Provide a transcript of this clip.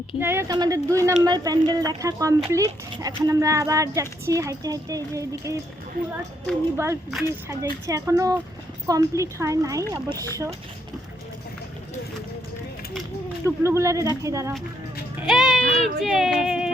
যাই হোক, আমাদের 2 নম্বর প্যান্ডেল দেখা কমপ্লিট। এখন আমরা আবার যাচ্ছি হাইটে হাইটে। এই যে এদিকে পুরো তুলি বাল্ব দিয়ে সাজাইছে, এখনো কমপ্লিট হয় নাই অবশ্য। টুপলুগুলারে দেখাই, দাঁড়াও। এই যে।